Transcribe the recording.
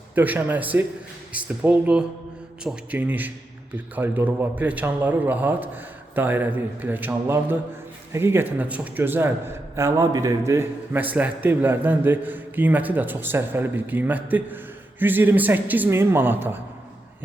Döşəməsi istipoldur. Çox geniş bir koridoru var. Pilləkənləri rahat, dairəvi pilləkənlardır. Həqiqətən də çox gözəl, əla bir evdir. Məsləhətli evlərdəndir. Qiyməti də çox sərfəli bir qiymətdir. 128 min manata.